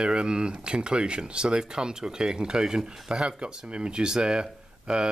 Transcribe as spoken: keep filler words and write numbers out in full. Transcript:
Um, conclusion. So they've come to a clear conclusion. They have got some images there.